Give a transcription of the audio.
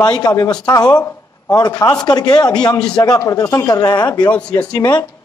दवाई का व्यवस्था हो। और ख़ास करके अभी हम जिस जगह प्रदर्शन कर रहे हैं बिरौल CHC में,